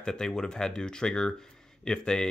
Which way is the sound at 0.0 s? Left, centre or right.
Centre.